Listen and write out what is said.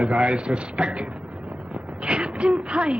As I suspected. Captain Pike.